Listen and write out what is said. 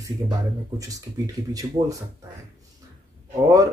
के बारे में कुछ उसके पीठ के पीछे बोल सकता है। और।